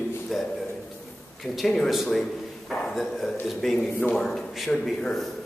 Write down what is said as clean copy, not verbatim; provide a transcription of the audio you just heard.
That continuously is being ignored should be heard.